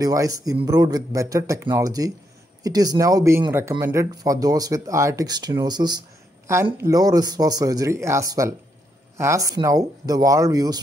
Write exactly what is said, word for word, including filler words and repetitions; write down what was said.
Device improved with better technology, it is now being recommended for those with aortic stenosis and low risk for surgery as well. As now, the valve used.